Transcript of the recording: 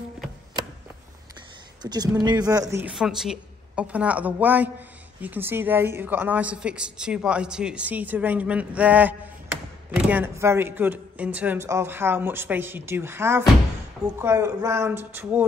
If we just manoeuvre the front seat up and out of the way, you can see there you've got an Isofix 2x2 seat arrangement there. But again, very good in terms of how much space you do have. We'll go around towards